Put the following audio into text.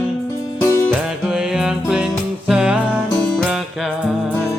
แต่ก็ยังเปล่งแสงประกาย